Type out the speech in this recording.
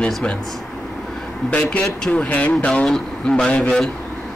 Beckett to hand down my will.